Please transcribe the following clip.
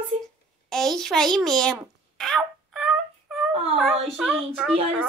É isso aí mesmo. Oh, gente, e olha.